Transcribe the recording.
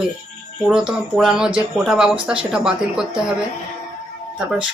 পুরানো যে কোটা ব্যবস্থা সেটা বাতিল করতে হবে। তারপরে।